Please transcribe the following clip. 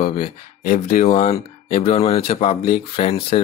হবে। Everyone, everyone মানে হচ্ছে পাবলিক, ফ্রেন্ডসের।